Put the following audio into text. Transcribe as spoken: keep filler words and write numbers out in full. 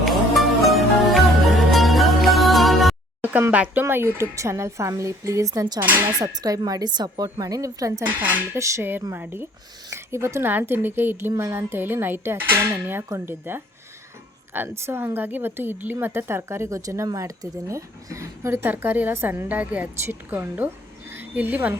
Welcome back to my YouTube channel family. Please ನನ್ನ ಚಾನಲ್ನ subscribe ಮಾಡಿ, ಸಪೋರ್ಟ್ ಮಾಡಿ, ನಿಮ್ಮ ಫ್ರೆಂಡ್ಸ್ ಆ್ಯಂಡ್ ಫ್ಯಾಮಿಲಿಗೆ ಶೇರ್ ಮಾಡಿ. ಇವತ್ತು ನಾನು ತಿಂಡಿಗೆ ಇಡ್ಲಿ ಮಾಡೋಣ ಅಂತ ಹೇಳಿ ನೈಟೇ ಅಕ್ಕಿನ ನೆನೆ ಹಾಕ್ಕೊಂಡಿದ್ದೆ. ಸೊ ಹಾಗಾಗಿ ಇವತ್ತು ಇಡ್ಲಿ ಮತ್ತು ತರಕಾರಿ ಗೊಜ್ಜನ್ನು ಮಾಡ್ತಿದ್ದೀನಿ. ನೋಡಿ, ತರಕಾರಿ ಎಲ್ಲ ಸಣ್ಣದಾಗಿ ಹಚ್ಚಿಟ್ಕೊಂಡು ಇಲ್ಲಿ ಒಂದು.